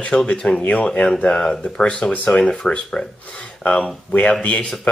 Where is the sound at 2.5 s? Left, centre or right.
Centre.